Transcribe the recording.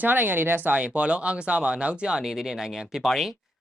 ခြားနိုင်ငံတွေနဲ့စာရင်ဘောလုံးအားကစားမှာနောက်ကျနေသေးတဲ့နိုင်ငံဖြစ်ပါတယ်။